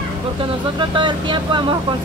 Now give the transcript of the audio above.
Porque nosotros todo el tiempo hemos